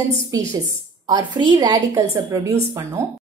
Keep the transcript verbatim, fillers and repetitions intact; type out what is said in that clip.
Species R free ரேடிக்கல்ஸை produce பண்ணும்.